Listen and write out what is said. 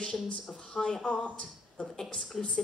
Of high art, of exclusivity.